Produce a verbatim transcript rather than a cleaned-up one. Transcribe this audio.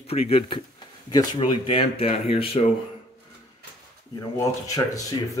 Pretty good. It gets really damp down here, so you know, we'll have to check to see if